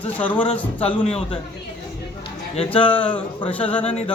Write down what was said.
सर्व्हरच चालू नाही होत आहे. याचा प्रशासनाने.